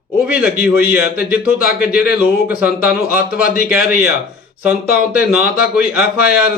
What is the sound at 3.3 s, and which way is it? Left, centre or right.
Speech, left.